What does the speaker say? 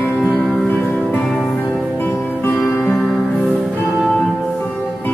(no speech)